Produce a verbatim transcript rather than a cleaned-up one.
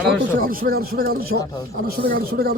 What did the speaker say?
সতেরোশো আটশো টাকা, আটশো টাকা, আটশো আটশো টাকা, আটশো টাকা।